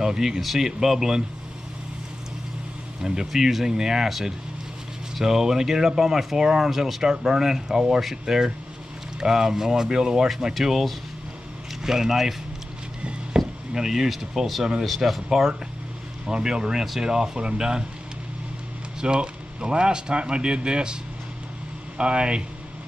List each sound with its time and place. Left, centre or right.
0.0 s speech: centre
0.4 s speech: centre
3.0 s speech: centre
13.4 s speech: centre
14.6 s speech: centre
16.3 s speech: right
18.9 s speech: right